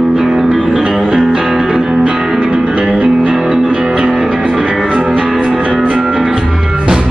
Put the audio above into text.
(no speech)